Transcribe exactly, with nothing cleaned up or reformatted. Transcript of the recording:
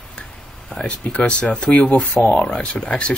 Uh, it's because uh, three over four, right? So the x.